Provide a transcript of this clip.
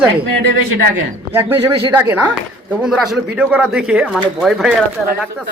এক মিনিটে বেশি ডাকে। এক মিনিটে বেশি ডাকে না। তো বন্ধুরা, আসলে ভিডিও করা দেখে মানে ভয় পাই এরা ডাকতেছে।